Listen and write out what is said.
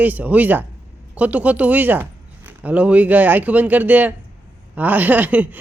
હુઈ જા, ખોટું ખોટું હુઈ જા. હાલો, હુઈ ગઈ. આંખું બંધ કરી દે. હા.